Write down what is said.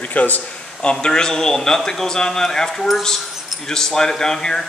Because there is a little nut that goes on that afterwards. You just slide it down here.